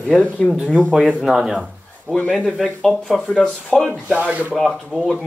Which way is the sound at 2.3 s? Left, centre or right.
Centre.